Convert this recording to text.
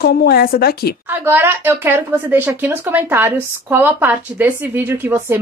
como essa daqui. Agora eu quero que você deixe aqui nos comentários qual a parte desse vídeo que você